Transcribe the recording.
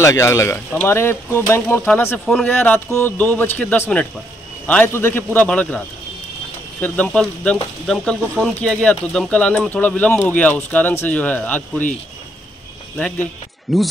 आग लगा है? हमारे को बैंक मोड़ थाना से फोन गया रात को 2:10 पर, आए तो देखे पूरा भड़क रहा था। फिर दमकल को फोन किया गया तो दमकल आने में थोड़ा विलंब हो गया, उस कारण से जो है आग पूरी लहक गई। न्यूज़।